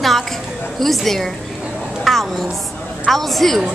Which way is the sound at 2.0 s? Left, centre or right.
Centre.